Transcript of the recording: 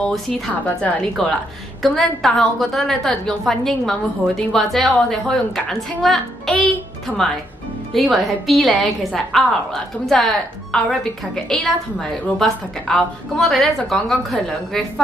布斯塔啦，就係呢個啦。咁咧，但係我覺得咧都係用翻英文會好啲，或者我哋可以用簡稱啦，A 同埋你以為係 B 咧，其實係 R 啦。咁就係 Arabica 嘅 A 啦，同埋 Robusta 嘅 R。咁我哋咧就講講佢哋兩個嘅分。